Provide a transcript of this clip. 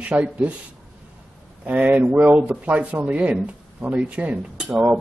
Shape this and weld the plates on the end, on each end. So I'll